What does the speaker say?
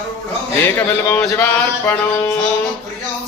ఏకబిల్వం శివార్పణం. ప్రియం.